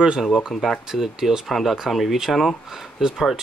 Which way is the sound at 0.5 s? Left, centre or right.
Centre.